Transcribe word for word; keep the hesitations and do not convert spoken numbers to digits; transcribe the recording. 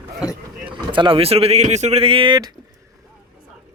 चला, वीस रुपये तिकीट, वीस रुपये तिकीट.